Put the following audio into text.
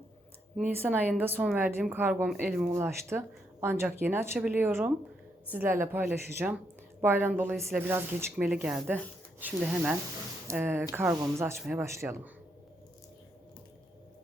Nisan ayında son verdiğim kargom elime ulaştı. Ancak yeni açabiliyorum. Sizlerle paylaşacağım. Bayram dolayısıyla biraz gecikmeli geldi. Şimdi hemen kargomuzu açmaya başlayalım.